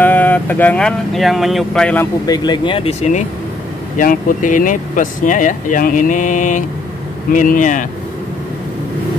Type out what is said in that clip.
Tegangan yang menyuplai lampu backlightnya di sini. Yang putih ini plusnya ya, yang ini minnya.